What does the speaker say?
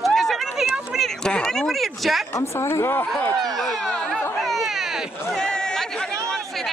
Is there anything else we need? Did anybody object? I'm sorry. No, too late now. Okay. I didn't want to say that.